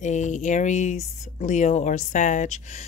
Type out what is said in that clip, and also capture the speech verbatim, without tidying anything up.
A Aries, Leo, or Sag.